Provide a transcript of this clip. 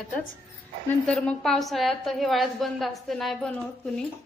नंतर मग पावसाळ्यात हिवाळ्यात बंद असते, नाही बनवत कुणी.